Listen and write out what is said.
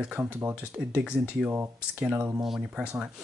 It's comfortable, just it digs into your skin a little more when you press on it.